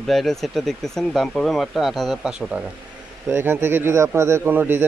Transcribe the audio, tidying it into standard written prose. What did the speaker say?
Bridal সেটটা দেখতেছেন, দাম পড়বে মাত্র ৮,৫০০ টাকা। তো এখান থেকে যদি আপনাদের কোনো ডিজাইন